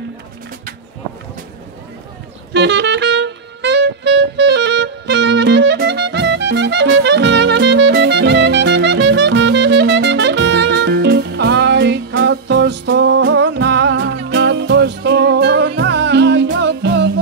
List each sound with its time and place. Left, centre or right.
2.5 s saxophone: right